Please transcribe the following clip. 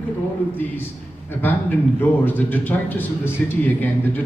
Look at all of these abandoned doors, the detritus of the city again, the